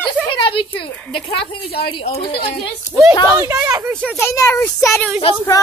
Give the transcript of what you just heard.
This cannot be true. The clapping is already over. We don't know that for sure. They never said it was over.